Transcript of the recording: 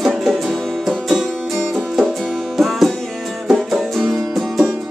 Renewed. I am renewed.